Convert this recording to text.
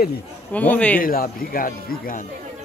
Vamos ver. Lá, obrigado, obrigado.